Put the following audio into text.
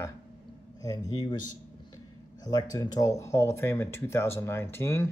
And he was elected into Hall of Fame in 2019.